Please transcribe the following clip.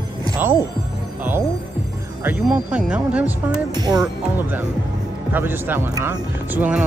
Oh, are you multiplying that one times 5 or all of them? Probably just that one, huh? So we only